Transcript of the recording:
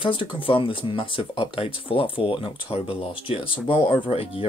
Bethesda confirmed this massive update to Fallout 4 in October last year, so well over a year